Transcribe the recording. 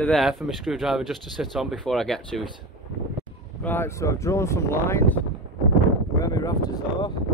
There for my screwdriver just to sit on before I get to it. Right, so I've drawn some lines where my rafters are.